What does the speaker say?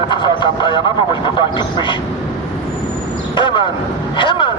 Zaten dayanamamış, buradan gitmiş. Hemen, hemen.